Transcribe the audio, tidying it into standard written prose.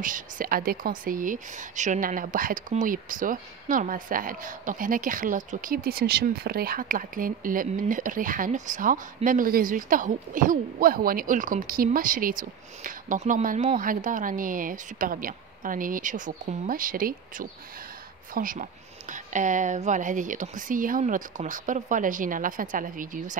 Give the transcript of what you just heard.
C'est à déconseiller. شرو النعناع بوحدكم ويبسوه normal ساهل. Donc هنا كي خلطتو، كي بديت نشم في الريحة، طلعت لي من الريحة نفسها، même ال résultat هو هو هو، نقول لكم كيما شريتو. Donc normalement هكذا راني super bien، راني شوفوا كيما شريتو franchement. Voilà، هذه هي. Donc نسيها ونرد لكم الخبر. Voilà، جينا la fin تاع la vidéo.